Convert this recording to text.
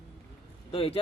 तर याच्या.